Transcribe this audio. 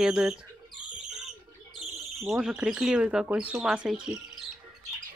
Следует. Боже, крикливый какой, с ума сойти.